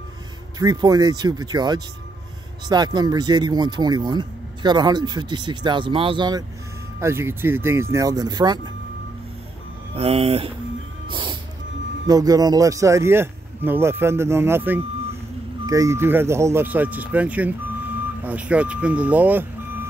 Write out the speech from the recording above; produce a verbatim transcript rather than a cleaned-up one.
three point eight supercharged. Stock number is eighty-one twenty-one. It's got a hundred fifty-six thousand miles on it. As you can see, the thing is nailed in the front. Uh, no good on the left side here. No left fender, no nothing. Okay, you do have the whole left side suspension. Uh, strut spindle lower.